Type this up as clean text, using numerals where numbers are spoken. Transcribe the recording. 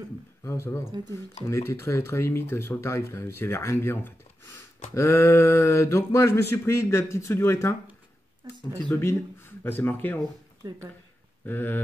Ah, ça va. Ça a été vite. On était très très limite sur le tarif là. Il n'y avait rien de bien en fait. Donc moi je me suis pris de la petite soudure étain, Ah, une petite bobine. Bah, c'est marqué en haut. J'avais pas vu.